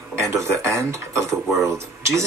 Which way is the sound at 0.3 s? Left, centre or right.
Right.